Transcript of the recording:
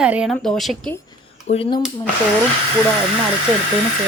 അരയണം. ദോശയ്ക്ക് ഉഴുന്നും ചോറും കൂടെ ഒന്ന് അരച്ചെടുത്തതിന് ശേഷം.